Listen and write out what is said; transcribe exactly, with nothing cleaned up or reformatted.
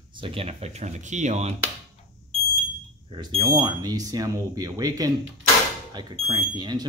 So again, if I turn the key on, there's the alarm. The E C M will be awakened. I could crank the engine.